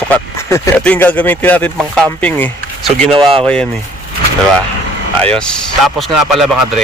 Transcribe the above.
Sukat. Ito yung gagamitin natin pang camping eh. So ginawa ko yan eh. Diba? Ayos. Tapos nga pala mga dre,